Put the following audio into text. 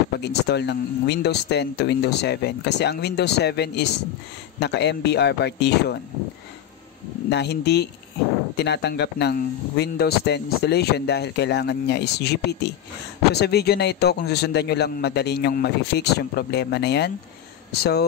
Pag-install ng Windows 10 to Windows 7. Kasi ang Windows 7 is naka-MBR partition na hindi tinatanggap ng Windows 10 installation dahil kailangan niya is GPT. So sa video na ito, kung susundan nyo lang, madali nyong mafi-fix yung problema na yan. So